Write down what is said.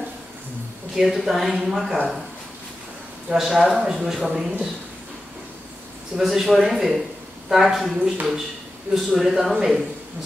O Ketu está em Makara. Já acharam as duas cobrinhas? Se vocês forem ver, tá aqui os dois. E o Surya está no meio. No